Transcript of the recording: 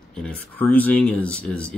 And if cruising is